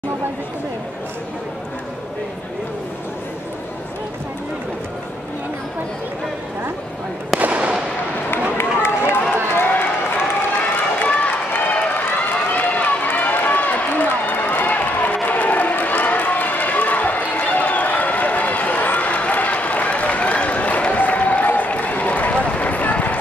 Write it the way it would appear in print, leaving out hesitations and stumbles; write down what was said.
Não vais a correr. Tá? Olha.